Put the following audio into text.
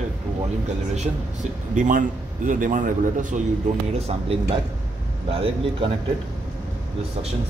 To volume calibration. See, demand, this is a demand regulator, so you don't need a sampling bag. Directly connect it to the suction.